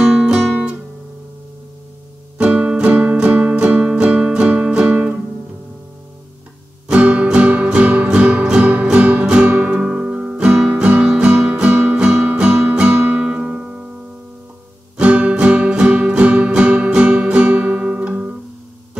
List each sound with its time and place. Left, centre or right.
0.0 s guitar: centre
2.3 s music: right
6.9 s guitar: right
7.2 s music: centre
15.0 s music: right